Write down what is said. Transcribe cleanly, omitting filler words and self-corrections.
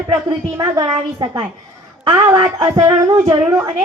પ્રકૃતિમાં ગણાવી શકાય. આ વાત અસરણનું ઝરણું અને